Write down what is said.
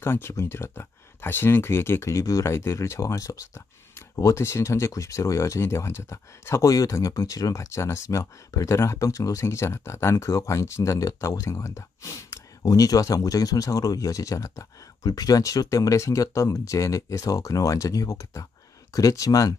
기분이 들었다. 다시는 그에게 글리뷰라이드를 처방할 수 없었다. 로버트 씨는 현재 90세로 여전히 내 환자다. 사고 이후 당뇨병 치료는 받지 않았으며 별다른 합병증도 생기지 않았다. 나는 그가 과잉 진단되었다고 생각한다. 운이 좋아서 영구적인 손상으로 이어지지 않았다. 불필요한 치료 때문에 생겼던 문제에서 그는 완전히 회복했다. 그랬지만.